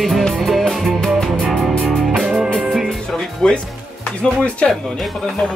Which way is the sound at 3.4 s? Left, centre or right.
Centre.